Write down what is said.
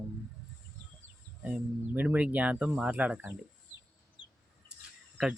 మిడిమిడి జ్ఞానంతో మాట్లాడకండి. ఇక్కడ.